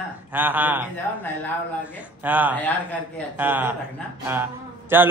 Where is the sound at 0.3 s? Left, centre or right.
Centre.